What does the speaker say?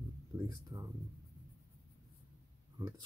At least,